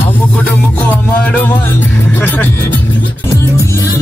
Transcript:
அமுக்கு டுமுக்கு அமால் டுமால்.